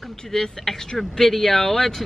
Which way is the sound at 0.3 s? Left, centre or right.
Centre.